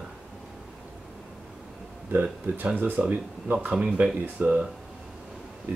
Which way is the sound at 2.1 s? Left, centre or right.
Right.